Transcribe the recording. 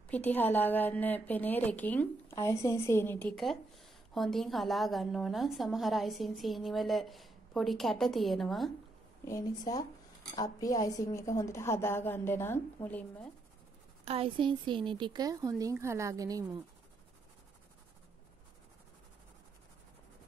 පිටි හලා ගන්න පෙනේරකින් අයිසින් සීනි ටික හොඳින් හලා ගන්න ඕන. සමහර අයිසින් සීනි වල පොඩි කැට තියෙනවා. ඒ නිසා අපි අයිසින් එක හොඳට හදා ගන්න නම් මුලින්ම අයිසින් සීනි ටික හොඳින් හලාගෙන ඉමු.